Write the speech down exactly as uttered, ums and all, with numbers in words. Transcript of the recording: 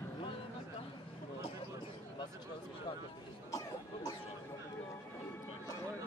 Laseczka jest tak.